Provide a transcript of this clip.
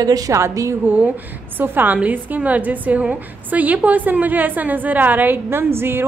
अगर शादी हो सो फैमिलीज़ की मर्जी से हो। सो ये पर्सन मुझे ऐसा नज़र आ रहा है एकदम